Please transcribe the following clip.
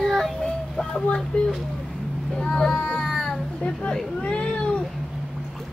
Real.